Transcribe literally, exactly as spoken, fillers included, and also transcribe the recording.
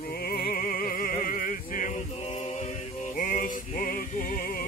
Просим Господу.